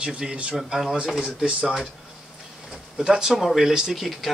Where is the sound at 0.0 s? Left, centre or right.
Centre.